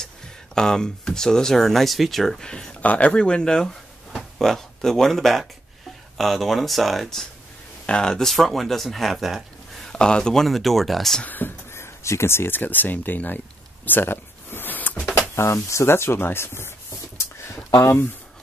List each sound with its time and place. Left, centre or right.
0.6 s speech: centre
2.4 s speech: centre
2.8 s speech: left; by 7.2 s centre
7.8 s speech: centre
9.9 s speech: centre
11.2 s speech: left
11.7 s speech: left
13.8 s a sound: left
15.1 s speech: left
15.9 s speech: left